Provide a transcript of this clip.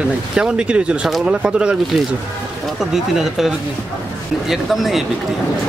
কেমন বিক্রি হয়েছিল সকালবেলা? কত টাকার বিক্রি হয়েছে? তো 2-3 হাজার টাকা বিক্রি। एकदम नहीं है बिक्री।